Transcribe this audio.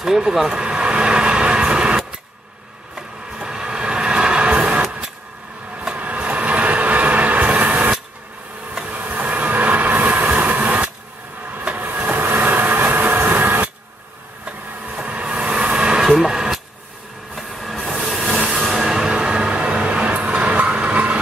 行，不管了。行吧。